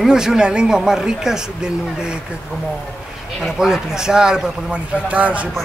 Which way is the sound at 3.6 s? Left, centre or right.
Centre.